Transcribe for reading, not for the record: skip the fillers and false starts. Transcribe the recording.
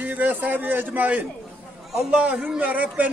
Ve sahibi ecmain. Allahümme Rabbena.